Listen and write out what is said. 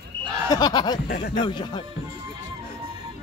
No shot.